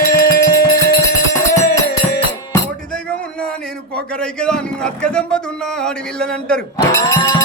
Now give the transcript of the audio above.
కోటి దైవం ఉన్నా నేను కోకరైకదాన్ని అత్క సంపదున్నా ఆడి విల్లనంటారు.